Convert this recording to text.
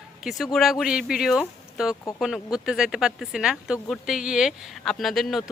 কিছু ঘোরাঘুরির ভিডিও, তো কখনো ঘুরতে যাইতে পারতেছি না, তো ঘুরতে গিয়ে আপনাদের নতুন।